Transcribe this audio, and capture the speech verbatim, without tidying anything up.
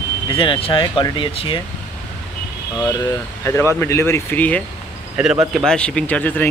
Design अच्छा है, quality अच्छी है और हैदराबाद में डिलीवरी फ्री है। हैदराबाद के बाहर शिपिंग चार्जेस रहेंगे।